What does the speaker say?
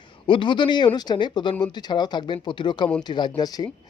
উদ্বোধনী এই অনুষ্ঠানে প্রধানমন্ত্রী ছাড়াও থাকবেন প্রতিরক্ষা মন্ত্রী রাজনাথ সিং।